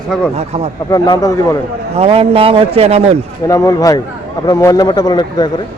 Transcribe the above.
ছাগল। হ্যাঁ, খামার। আপনার নামটা যদি বলেন। আমার নাম হচ্ছে এনামুল। এনামুল ভাই, আপনার মোবাইল নাম্বারটা বলেন একটু দয়া করে।